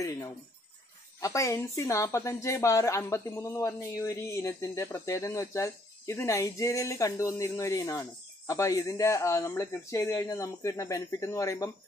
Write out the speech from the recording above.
ഇനവും. അപ്പൊ NC 45/53 എന്ന് പറഞ്ഞ ഈ ഒരു ഇനത്തിന്റെ പ്രത്യേകത എന്ന് വെച്ചാൽ ഇത് നൈജീരിയയിൽ കണ്ടുവന്നിരുന്ന ഒരു ഇനമാണ്. അപ്പൊ ഇതിന്റെ നമ്മൾ കൃഷി ചെയ്ത് കഴിഞ്ഞാൽ നമുക്ക് കിട്ടുന്ന ബെനിഫിറ്റ് എന്ന് പറയുമ്പം